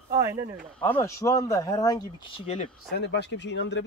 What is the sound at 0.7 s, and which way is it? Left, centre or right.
Speech, centre.